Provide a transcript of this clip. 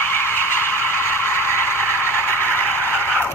(no speech)